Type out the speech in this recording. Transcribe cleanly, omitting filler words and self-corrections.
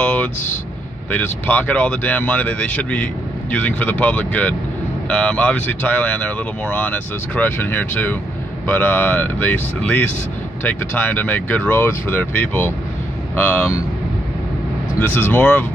Roads. They just pocket all the damn money that they should be using for the public good. Obviously Thailand, they're a little more honest. There's corruption here too, but they at least take the time to make good roads for their people. This is more of